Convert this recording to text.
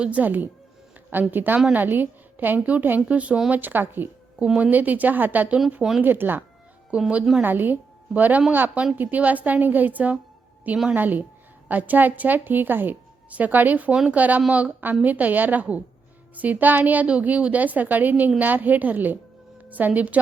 झाली. अंकिता म्हणाली, "Thank you, thank you so much काकी." कुमुदने तिच्या हातातून फोन घेतला. कुमुद म्हणाली, "बरं, मग आपण किती वाजता निघायचं?" ती म्हणाली, अच्छा, ठीक आहे, सकाळी फोन करा, मग आम्ही तयार राहू." सीता आणि या दोघी उद्या सकाळी निघणार हे ठरले. संदीपच्या.